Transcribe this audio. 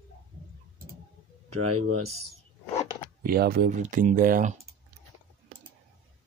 Drivers, we have everything there.